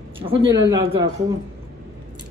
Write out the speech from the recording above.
Ako nilalaga ako.